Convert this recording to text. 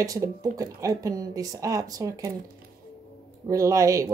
To the book and open this up so I can relay.